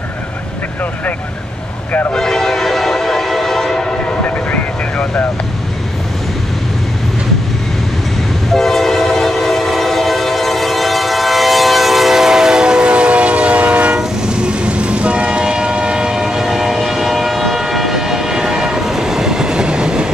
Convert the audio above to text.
606, got a limited clear number 1 train, 7382 north out.